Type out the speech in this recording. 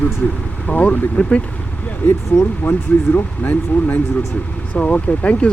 3. ಅವ್ರು repeat. 8413094903. So okay, thank you.